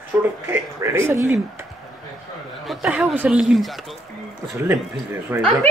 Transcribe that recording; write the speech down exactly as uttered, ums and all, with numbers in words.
Sort of kick, really. It's a limp. What the hell is a limp? It's a limp, isn't it? It's when you